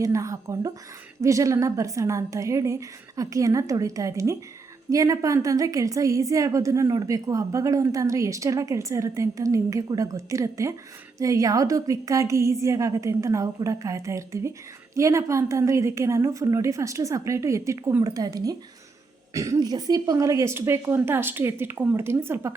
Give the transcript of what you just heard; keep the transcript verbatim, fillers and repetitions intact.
ಹಾಕ್ಕೊಂಡು ವಿಷಲನ್ನು ಬರ್ಸೋಣ ಅಂತ ಹೇಳಿ ಅಕ್ಕಿಯನ್ನು ತೊಳಿತಾ ಇದ್ದೀನಿ. ಏನಪ್ಪ ಅಂತಂದರೆ ಕೆಲಸ ಈಸಿ ಆಗೋದನ್ನು ನೋಡಬೇಕು. ಹಬ್ಬಗಳು ಅಂತಂದರೆ ಎಷ್ಟೆಲ್ಲ ಕೆಲಸ ಇರುತ್ತೆ ಅಂತ ನಿಮಗೆ ಕೂಡ ಗೊತ್ತಿರುತ್ತೆ. ಯಾವುದು ಕ್ವಿಕ್ಕಾಗಿ ಈಸಿಯಾಗಿ ಆಗುತ್ತೆ ಅಂತ ನಾವು ಕೂಡ ಕಾಯ್ತಾ ಇರ್ತೀವಿ. ಏನಪ್ಪ ಅಂತಂದರೆ ಇದಕ್ಕೆ ನಾನು ಫುಲ್ ನೋಡಿ ಫಸ್ಟು ಸಪ್ರೇಟು ಎತ್ತಿಟ್ಕೊಂಡ್ಬಿಡ್ತಾ ಇದ್ದೀನಿ. ಈಗ ಸಿಹಿ ಪೊಂಗಲಿಗೆ ಎಷ್ಟು ಬೇಕು ಅಂತ ಅಷ್ಟು ಎತ್ತಿಟ್ಕೊಂಡ್ಬಿಡ್ತೀನಿ. ಸ್ವಲ್ಪ.